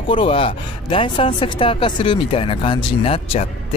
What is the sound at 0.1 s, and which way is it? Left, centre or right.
Speech, centre.